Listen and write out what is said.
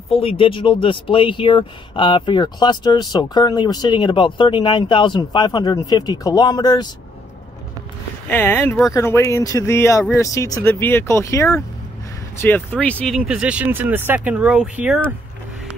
Fully digital display here for your clusters. So currently we're sitting at about 39,550 kilometers. And working our way into the rear seats of the vehicle here. So you have three seating positions in the second row here.